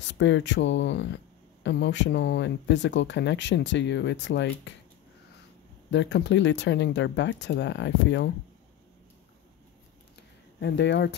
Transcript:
spiritual, emotional, and physical connection to you. It's like they're completely turning their back to that, I feel. And they are